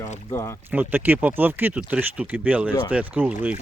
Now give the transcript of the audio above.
Да. Вот такие поплавки, тут три штуки белые стоят круглые.